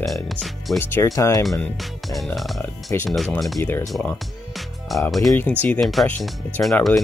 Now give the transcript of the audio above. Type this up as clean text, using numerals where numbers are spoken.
And it's waste chair time, and the patient doesn't want to be there as well. But here you can see the impression. It turned out really